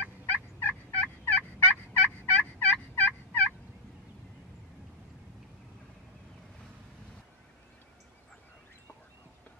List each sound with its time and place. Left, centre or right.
0.0 s fowl: left